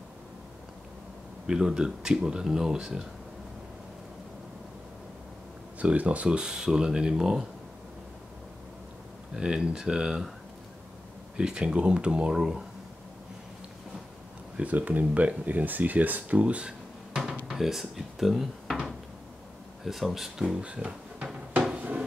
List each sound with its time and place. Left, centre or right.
1.5 s speech: centre
5.8 s speech: right; by 7.4 s centre
9.3 s speech: centre
11.3 s speech: centre
14.6 s speech: right
17.5 s speech: centre
19.8 s speech: centre
20.6 s speech: right
21.7 s a sound: right